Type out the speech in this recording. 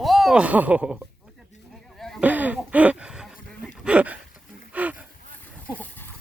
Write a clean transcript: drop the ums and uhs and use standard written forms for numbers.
โอ้โห